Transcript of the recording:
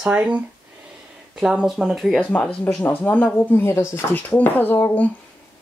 Zeigen. Klar muss man natürlich erstmal alles ein bisschen auseinanderruppen. Hier, das ist die Stromversorgung.